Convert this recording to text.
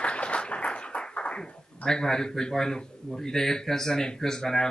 Megvárjuk, hogy Bajnok úr ideérkezzen, én közben el.